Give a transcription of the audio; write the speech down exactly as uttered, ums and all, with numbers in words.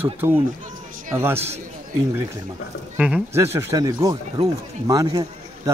Zu tun, was ihn glücklich macht. Mhm. Selbstverständlich, Gott ruft manche.